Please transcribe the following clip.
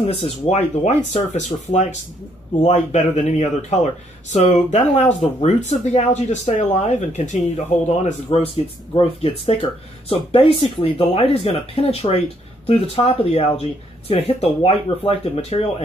This is white. The white surface reflects light better than any other color. So that allows the roots of the algae to stay alive and continue to hold on as the growth gets thicker. So basically, the light is going to penetrate through the top of the algae. It's going to hit the white reflective material.